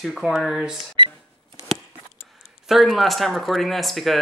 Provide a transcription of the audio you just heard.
Two corners. Third and last time recording this because